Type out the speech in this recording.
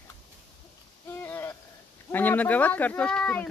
А не многовато картошки-то?